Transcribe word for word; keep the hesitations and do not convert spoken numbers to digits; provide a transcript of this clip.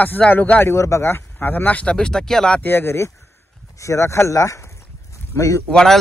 असं झालो गाडीवर बघा. आता नाश्ता बिष्टा केला आता या घरी, शिरा खाल्ला, मग वडा.